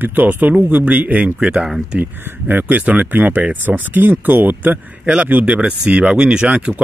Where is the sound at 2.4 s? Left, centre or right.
Right.